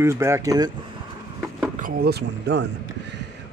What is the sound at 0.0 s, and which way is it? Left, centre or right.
Speech, centre.